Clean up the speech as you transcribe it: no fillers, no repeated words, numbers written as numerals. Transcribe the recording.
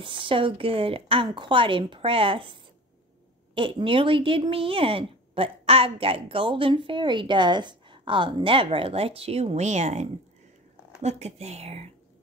So good. I'm quite impressed. It nearly did me in, but I've got golden fairy dust. I'll never let you win. Look at there.